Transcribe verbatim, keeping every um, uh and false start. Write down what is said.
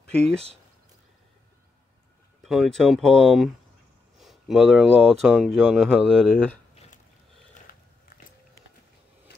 Piece. Ponytail palm, mother-in-law tongue, y'all know how that is.